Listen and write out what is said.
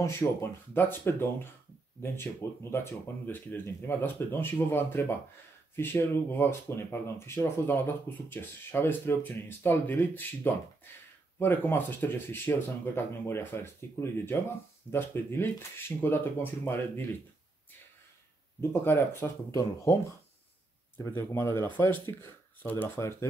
Și Open. Dați pe Done de început, nu dați Open, nu deschideți din prima, dați pe Done și vă va întreba. Fișierul vă va spune, pardon, fișierul a fost downloadat cu succes și aveți trei opțiuni: Install, Delete și Done. Vă recomand să ștergeți fișierul, să nu încărcați memoria Fire Stick-ului degeaba. Dați pe Delete și încă o dată confirmare Delete. După care apăsați pe butonul Home de pe telecomanda de la Fire Stick sau de la Fire TV.